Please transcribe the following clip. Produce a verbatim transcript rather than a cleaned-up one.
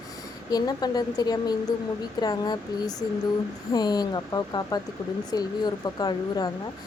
என்ன பண்ணுறதுன்னு தெரியாமல் இந்து முழிக்கிறாங்க. ப்ளீஸ் இந்து, எங்கள் அப்பாவை காப்பாற்றி கொடுன்னு செல்வி ஒரு பக்கம் அழுகுறாங்க.